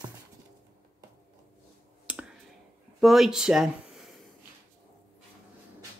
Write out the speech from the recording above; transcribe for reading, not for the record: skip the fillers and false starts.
Poi c'è.